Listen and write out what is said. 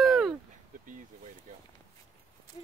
The bee's the way to go.